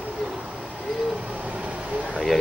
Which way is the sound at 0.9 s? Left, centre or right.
Centre.